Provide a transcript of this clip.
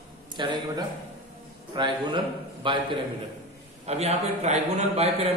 क्या रहेंगे बेटा? Trigonal bipyramidal. अब यहाँ पे ट्राइगोनल बाइपिरामिडल।